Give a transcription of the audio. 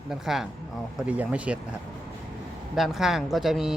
ด้านข้างอ๋อพอดียังไม่เช็ดนะครับ ด้านข้างก็จะมี